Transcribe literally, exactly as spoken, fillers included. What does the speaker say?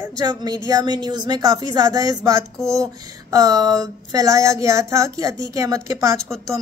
जब मीडिया में, न्यूज़ में काफ़ी ज़्यादा इस बात को आ, फैलाया गया था कि अतीक अहमद के पांच कुत्तों।